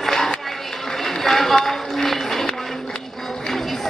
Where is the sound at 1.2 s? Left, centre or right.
Centre.